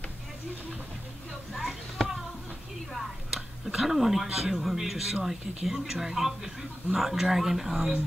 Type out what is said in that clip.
I kind of want to kill him just so I could get dragon. Not dragon,